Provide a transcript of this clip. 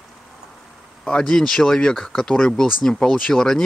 Один человек, который был с ним, получил ранение.